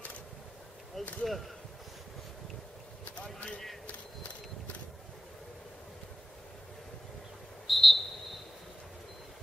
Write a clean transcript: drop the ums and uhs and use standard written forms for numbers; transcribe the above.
Hazır. Haydi.